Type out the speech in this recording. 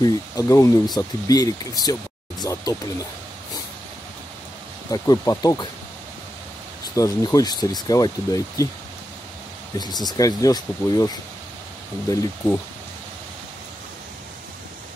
Огромной высоты берег, и все затоплено. Такой поток, что даже не хочется рисковать туда идти. Если соскользнешь, поплывешь далеко.